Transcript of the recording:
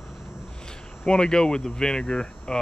Want to go with the vinegar.